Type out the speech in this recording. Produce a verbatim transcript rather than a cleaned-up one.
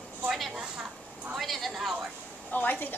More than a half, more than an hour. Oh, I think.